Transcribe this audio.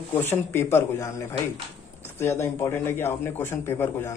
Question paper को जान लें भाई, सबसे ज़्यादा इंपॉर्टेंट है कि आप अपने क्वेश्चन पेपर को जान।